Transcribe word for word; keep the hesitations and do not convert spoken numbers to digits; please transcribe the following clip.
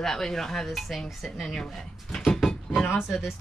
That way you don't have this thing sitting in your way. And also this